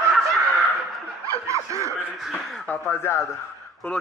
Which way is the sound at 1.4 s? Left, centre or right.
Right.